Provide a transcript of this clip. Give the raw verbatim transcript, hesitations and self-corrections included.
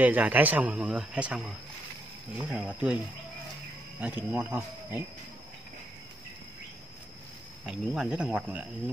Dài thái xong rồi mọi người, thái xong rồi. Rất là tươi này. Đấy, thịt ngon không? Đấy. Phải nhúng ăn rất là ngọt mọi người.